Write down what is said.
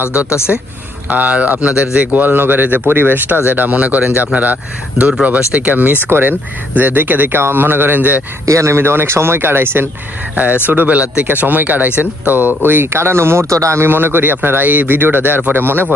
মাছ ধরতেছে। আর আপনাদের যে গোয়ালনগরের যে পরিবেশটা, যেটা মনে করেন যে আপনারা দূর প্রবাস থেকে মিস করেন, যে দেখে দেখে মনে করেন যে ইয়ানের মধ্যে অনেক সময় কাটাইছেন, ছোটোবেলার থেকে সময় কাটাইছেন, তো ওই কাটানো মুহূর্তটা আমি মনে করি আপনারা এই ভিডিওটা দেওয়ার পরে মনে।